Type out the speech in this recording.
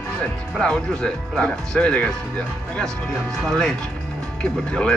Senti, bravo Giuseppe, bravo. Si vede che hai studiato. Ma che ha studiato? Sta a leggere. Che vuol dire?